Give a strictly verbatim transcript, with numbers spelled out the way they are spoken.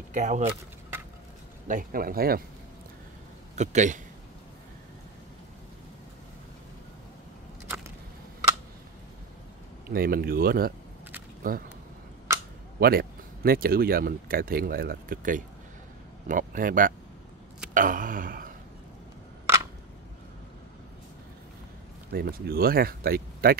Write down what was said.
Cao hơn. Đây các bạn thấy không? Cực kỳ. Này mình rửa nữa. Đó. Quá đẹp. Nét chữ bây giờ mình cải thiện lại là cực kỳ. Một, hai, ba. À. Này mình rửa ha, tại trái.